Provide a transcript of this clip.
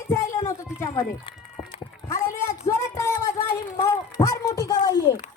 राहिलं नव्हतं तिच्यामध्ये. हालेलुया. जोरात टाळ्या वाजवा. ही फार मोठी गवाही आहे.